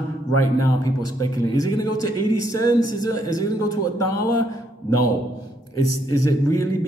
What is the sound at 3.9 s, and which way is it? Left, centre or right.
Speech, left.